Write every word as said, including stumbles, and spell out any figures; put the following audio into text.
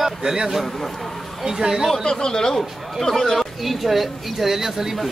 De Alianza. Hincha de Alianza. Todos son de la U. Todos son de la U. Hincha de, hincha de Alianza Lima.